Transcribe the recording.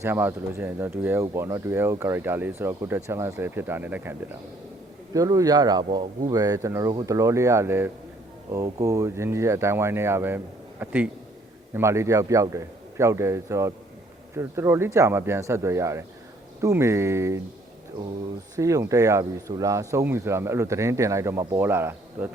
ချမ်းမှာဆိုလို့ရှိရင်ကျွန်တော်ဒူရဲဥပေါ့နော်၊ဒူရဲဥ character လေးဆိုတော့ကိုတက် challenge လေးဖြစ်တာနဲ့လက်ခံဖြစ်တာပြောလို့ရတာပေါ့။အခုပဲကျွန်တော်တို့ဟိုတလောလေးကလည်းဟိုကိုရင်းကြီးရဲ့အတိုင်းဝိုင်းတွေကပဲအတိညီမလေးတယောက်ပျောက်တယ်ပျောက်တယ်ဆိုတော့တော်တော်လေးကြာမှပြန်ဆက်သွယ်ရတယ်သူ့မေဟိုဆေးရုံတက်ရပြီဆိုလားဆုံးပြီဆိုလားအဲ့လိုသတင်းတင်လိုက်တော့မှပေါ်လာတာ။